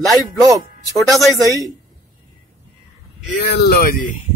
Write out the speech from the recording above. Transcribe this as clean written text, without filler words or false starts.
Live blog, छोटा सा ही सही। ये लो जी।